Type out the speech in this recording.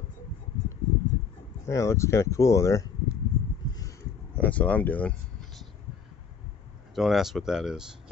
Yeah, it looks kind of cool in there. That's what I'm doing. Don't ask what that is.